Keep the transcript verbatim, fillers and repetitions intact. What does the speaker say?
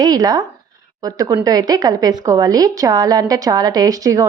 ఇలా ఒత్తుకుంటూ అయితే కలిపేసుకోవాలి. చాలా అంటే చాలా టేస్టీగా.